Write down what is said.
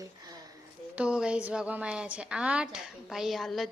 તો ગાઈઝ, વાગવામાં આવ્યા છે 8. ભાઈ હાલ જ.